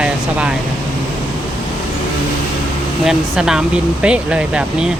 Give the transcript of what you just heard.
สบายเลย เหมือนสนามบินเป๊ะเลยแบบนี้